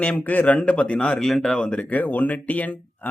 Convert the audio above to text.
நேமுக்கு ரெண்டு பார்த்தீங்கன்னா ரிலேட்டடாக வந்திருக்கு. ஒன்று டிஎன்.